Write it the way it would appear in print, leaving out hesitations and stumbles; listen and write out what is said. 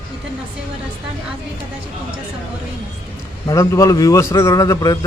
इथं नसेवर असता आणि आज मी कदाचित तुमच्या समोरही नसते. मॅडम, तुम्हाला विवस्त्र करण्याचा प्रयत्न.